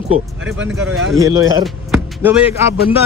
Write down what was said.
को। अरे बंद करो यार, ये लो यार। तो भाई आप बंदा।